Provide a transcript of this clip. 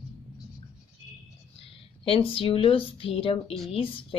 Hence Euler's theorem is